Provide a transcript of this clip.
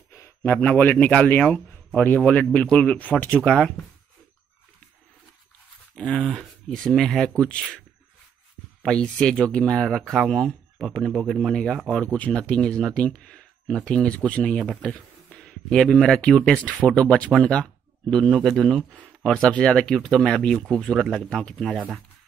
मैं अपना वॉलेट निकाल लिया हूँ और ये वॉलेट बिल्कुल फट चुका है। इसमें है कुछ पैसे जो कि मैं रखा हुआ हूँ अपने पॉकेट मनी का, और कुछ nothing is nothing, nothing is कुछ नहीं है। बट ये भी मेरा क्यूटेस्ट फ़ोटो बचपन का, दोनों के दोनों। और सबसे ज़्यादा क्यूट तो मैं अभी खूबसूरत लगता हूँ कितना ज़्यादा।